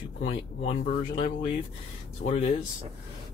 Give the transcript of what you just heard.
2.1 version, I believe, is what it is.